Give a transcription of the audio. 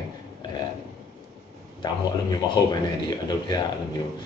အဲဒါမှမဟုတ်အဲ့လိုမျိုးမဟုတ်ဘဲနဲ့ဒီအလုပ်ထဲကအဲ့လိုမျိုး။